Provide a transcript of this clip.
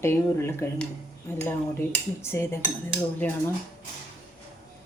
ഉരുളക്കിഴങ്ങും എല്ലാം കൂടി മിക്സ് ചെയ്തേക്കുന്നത് ഇതുപോലെയാണ്.